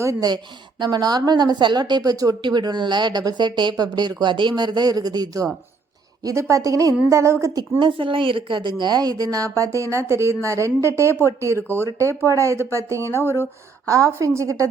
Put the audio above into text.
இந்த நம்ம நார்மல் நம்ம செல்லோ டேப் வச்சு ஒட்டி விடுவோம்ல, double side tape எப்படி இருக்கும் அதே மாதிரி தான் இருக்குது இதுவும். இது பார்த்தீங்கன்னா இந்த அளவுக்கு திக்னஸ் எல்லாம் இருக்காதுங்க. இது நான் பார்த்தீங்கன்னா தெரியுது, நான் 2 டேப் ஒட்டி இருக்கும். ஒரு டேப்போட இது பார்த்தீங்கன்னா ஒரு 1/2 இன்ச்சு கிட்ட.